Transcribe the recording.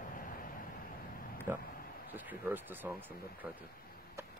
Yeah, just rehearse the songs and then try to.